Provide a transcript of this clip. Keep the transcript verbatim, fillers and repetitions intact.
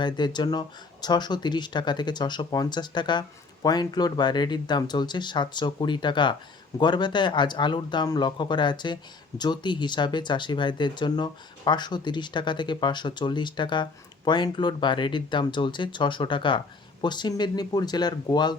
ভাইদের জন্য ছশো তিরিশ টাকা থেকে ছশো পঞ্চাশ টাকা। পয়েন্ট লোড বা রেডির দাম চলছে সাতশো কুড়ি টাকা। গড়বেতায় আজ আলুর দাম লক্ষ্য করা আছে জ্যোতি হিসাবে চাষি ভাইদের জন্য পাঁচশো তিরিশ টাকা থেকে পাঁচশো চল্লিশ টাকা। পয়েন্ট লোড বা রেডির দাম চলছে ছশো টাকা। পশ্চিম মেদিনীপুর জেলার গোয়াল।